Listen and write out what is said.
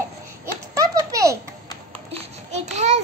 It's Peppa Pig. It has